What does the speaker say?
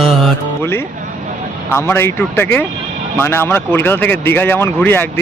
বলি আমরা এই ট্যুরটাকে, মানে আমরা কলকাতা থেকে দীঘা যেমন ঘুরি একদিন।